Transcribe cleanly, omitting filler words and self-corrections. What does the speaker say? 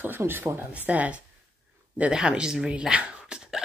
Thought someone just fallen down the stairs. No, they haven't, it's just really loud.